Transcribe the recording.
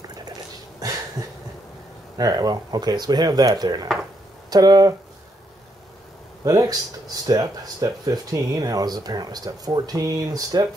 All right, well, okay, so we have that there now. Ta-da! The next step, step 15, now is apparently step 14. Step